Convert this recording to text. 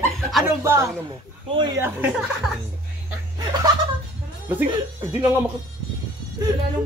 Ano ba? Ano mo? Uy! Lasing, hindi na nga maka...